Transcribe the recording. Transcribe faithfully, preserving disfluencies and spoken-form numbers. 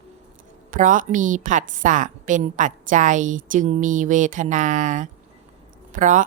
เพราะมีผัสสะเป็นปัจจัยจึงมีเวทนา เพราะ